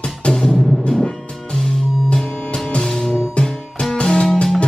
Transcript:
(no speech)